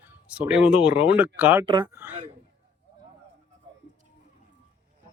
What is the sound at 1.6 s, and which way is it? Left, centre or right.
Speech, centre.